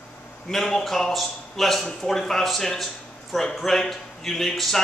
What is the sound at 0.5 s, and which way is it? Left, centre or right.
A man's voice, centre.